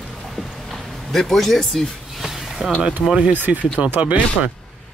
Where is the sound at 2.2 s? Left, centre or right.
Centre.